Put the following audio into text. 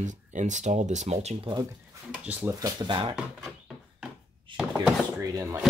Install this mulching plug. Just lift up the back. Should go straight in like